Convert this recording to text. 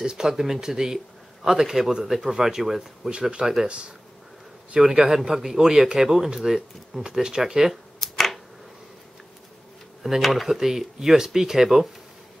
Is plug them into the other cable that they provide you with, which looks like this. So you want to go ahead and plug the audio cable into this jack here, and then you want to put the USB cable.